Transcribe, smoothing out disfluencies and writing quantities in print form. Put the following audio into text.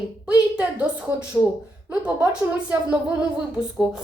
Пийте досхочу. Ми побачимося в новому випуску.